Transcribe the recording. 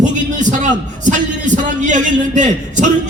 복 있는 사람, 살리는 사람 이야기했는데 저는.